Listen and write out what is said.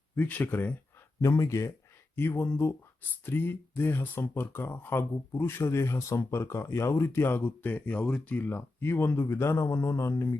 ವೀಕ್ಷಕರೇ, ನಮಗೆ ಈ ಒಂದು ಸ್ತ್ರೀ ದೇಹ ಸಂಪರ್ಕ ಹಾಗೂ ಪುರುಷ ದೇಹ ಸಂಪರ್ಕ ಯಾವ ರೀತಿ ಆಗುತ್ತೆ, ಯಾವ ರೀತಿ ಇಲ್ಲ, ಈ ಒಂದು ವಿಧಾನವನ್ನು ನಾನು ನಿಮಗೆ.